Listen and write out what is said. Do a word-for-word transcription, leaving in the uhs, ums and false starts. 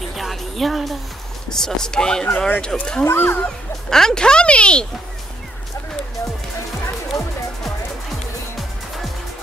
Yada yada. Sasuke and Naruto coming. I'm coming!